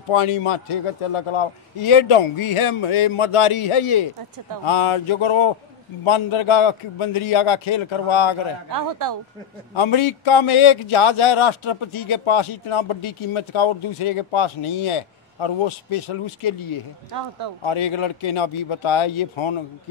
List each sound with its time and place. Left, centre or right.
0.1 s a man's voice: left
8.6 s speech: right
9.8 s a man's voice: left